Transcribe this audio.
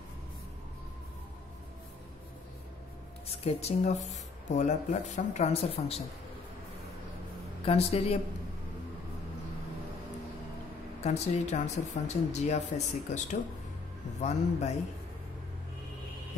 Sketching of polar plot from transfer function. Consider a transfer function g of s equals to 1 by